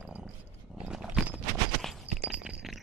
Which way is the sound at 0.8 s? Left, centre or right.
Centre.